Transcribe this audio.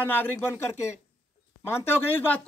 नागरिक बन करके। मानते हो कि नहीं इस बात को?